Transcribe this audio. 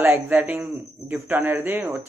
Exciting gift అనేది.